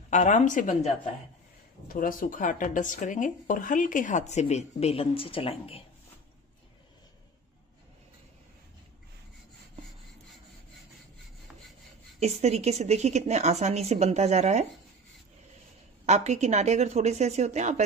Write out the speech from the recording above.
आराम से बन जाता है। थोड़ा सूखा आटा डस्ट करेंगे और हल्के हाथ से बेलन से चलाएंगे। इस तरीके से देखिए कितने आसानी से बनता जा रहा है। आपके किनारे अगर थोड़े से ऐसे होते हैं, आप